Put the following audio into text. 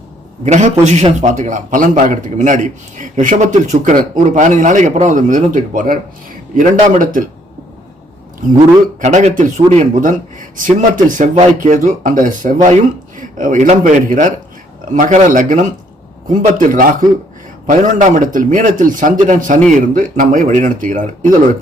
கிரக பொசிஷன்ஸ் பார்த்துக்கலாம். பலன் பார்க்கறதுக்கு முன்னாடி ரிஷபத்தில் சுக்கிரன் ஒரு 15 நாளைக்கு அப்புறம் அது மிதுனத்துக்கு போகிறார். இரண்டாம் இடத்தில் குரு, கடகத்தில் சூரியன் புதன், சிம்மத்தில் செவ்வாய் கேது, அந்த செவ்வாயும் இடம் பெயர்கிறார். மகர லக்னம், கும்பத்தில் ராகு, 11ஆம் இடத்தில் மீனத்தில் சந்திரன் சனி இருந்து நம்மை வழிநடத்துகிறார். இதில் ஒரு